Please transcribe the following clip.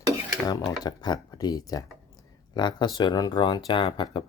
น้ำออกจากผักพอดีจ้ะ ราดข้าวสวยร้อนๆจ้าผัดกะเพรา